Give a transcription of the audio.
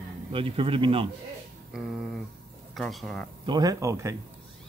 But you prefer to be numb? Go for that. Go ahead. Okay.